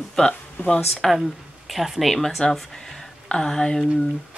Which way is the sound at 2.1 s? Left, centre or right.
Centre.